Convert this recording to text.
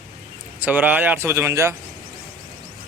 Swaraj 855۔